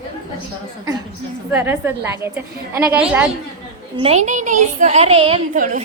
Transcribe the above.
સરસ જ લાગે છે. અને ગાઈસ, આ નહીં નહીં નહીં, અરે એમ થોડું.